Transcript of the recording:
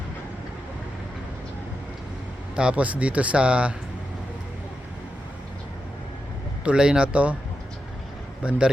Tapos dito sa tulay na to, banda.